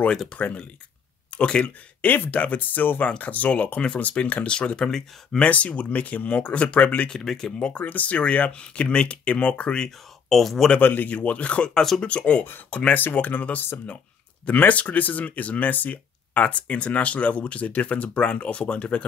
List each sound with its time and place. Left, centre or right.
0.4 s speech: left
1.3 s speech: centre
2.0 s speech: left; by 5.5 s centre
5.5 s speech: left
7.1 s speech: centre
7.8 s speech: left
9.8 s speech: centre
10.8 s speech: left
11.7 s speech: centre
12.0 s speech: left